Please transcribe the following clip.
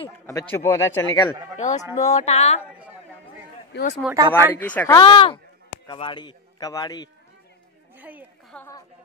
अबे चुप होता, चल निकल। योस मोटा, योस मोटा। कबाड़ी की शक्ल हाँ। देखो। कबाड़ी कबाड़ी।